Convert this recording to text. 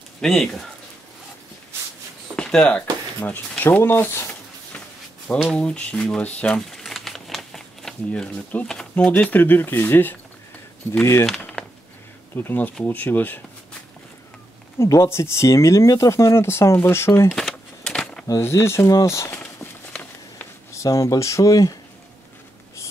Линейка. Так, значит, что у нас получилось? Ежели тут. Ну, вот здесь три дырки, здесь две. Тут у нас получилось, ну, 27 миллиметров, наверное, это самый большой. А здесь у нас самый большой.